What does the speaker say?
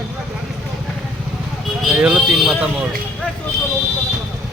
এই হলো তিন মাথা মোড়।